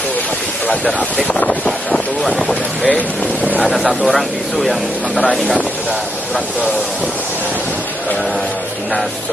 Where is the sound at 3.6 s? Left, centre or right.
Centre.